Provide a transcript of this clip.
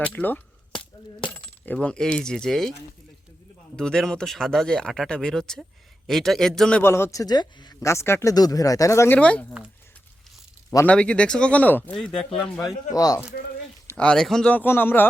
কাটলো এবং এই যে দুধের মতো সাদা যে আটাটা বের হচ্ছে, এইটা এর জন্যই বলা হচ্ছে যে গাছ কাটলে দুধ বের হয়, তাই না জাহাঙ্গীর ভাই? বান্নাবি কি দেখছো কখনো? এই দেখলাম ভাই। ওয়াও। আর এখন যখন আমরা